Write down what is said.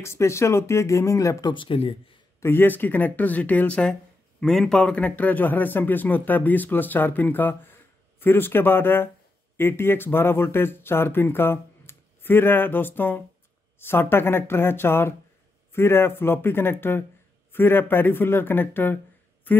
एक स्पेशल होती है गेमिंग लैपटॉप्स के लिए। तो ये इसकी कनेक्टर्स डिटेल्स है। Main power connector है जो हर SMPS में होता है 20 + 4 पिन का। फिर उसके बाद है ATX 12 voltage 4 pin का। फिर है दोस्तों साटा कनेक्टर है 4, फिर है फ्लॉपी कनेक्टर, फिर है पेरिफेरल कनेक्टर, फिर।